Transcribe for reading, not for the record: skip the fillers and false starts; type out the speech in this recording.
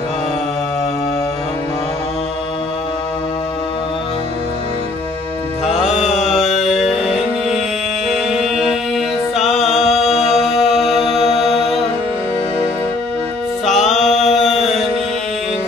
गा मा धा नी सा सा नी।